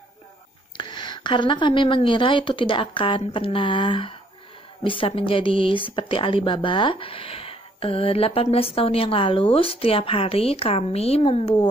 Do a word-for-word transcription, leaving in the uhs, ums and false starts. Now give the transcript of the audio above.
Karena kami mengira itu tidak akan pernah bisa menjadi seperti Alibaba, delapan belas tahun yang lalu setiap hari kami membuat.